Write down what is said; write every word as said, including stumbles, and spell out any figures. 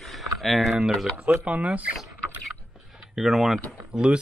And there's a clip on this. You're gonna wanna loosen